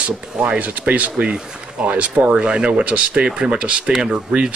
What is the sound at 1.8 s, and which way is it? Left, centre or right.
Speech, right.